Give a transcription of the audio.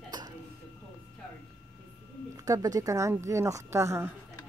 الكبة دي كان عندي اختها.